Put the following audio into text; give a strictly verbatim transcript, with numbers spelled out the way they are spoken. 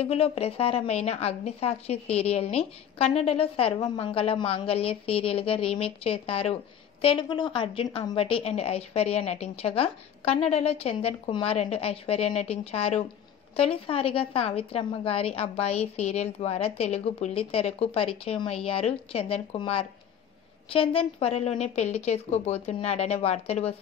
తెలుగులో ప్రసారమైన అగ్నిసాక్షి సీరియల్ని కన్నడలో సర్వమంగళ మాంగళ్య సీరియల్గా రీమేక్ చేశారు. తెలుగులో అర్జున్ అంబటి అండ్ ఐశ్వర్య నటించగా కన్నడలో చందన్ కుమార్ అండ్ ఐశ్వర్య నటించారు. తొలిసారిగా సావిత్రమ్మ గారి అబ్బాయి సీరియల్ ద్వారా తెలుగు బుల్లితెరకు పరిచయం అయ్యారు చందన్ కుమార్. చందన్ త్వరలోనే పెళ్లి చేసుకోబోతున్నాడనే వార్తలు వస్తున్నాయి.